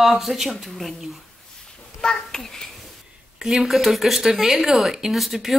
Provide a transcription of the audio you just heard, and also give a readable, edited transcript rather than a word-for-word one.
Ах, зачем ты уронил? Климка только что бегала и наступила.